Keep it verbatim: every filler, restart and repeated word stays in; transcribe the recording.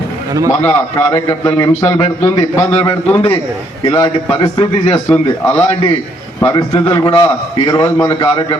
మన కార్యకర్తలను హింసలు పెడుతుంది, ఇబ్బందులు పెడుతుంది, ఇలాంటి పరిస్థితి చేస్తుంది. అలాంటి పరిస్థితులు కూడా ఈ రోజు మన కార్యకర్తలు.